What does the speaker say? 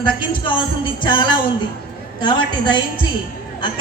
దక్కించుకోవాల్సింది చాలా ఉంది. కాబట్టి దయించి.